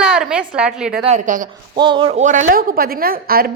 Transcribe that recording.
எல்லாருமே ஸ்லாட் லீடராக இருக்காங்க. ஓரளவுக்கு பார்த்திங்கன்னா.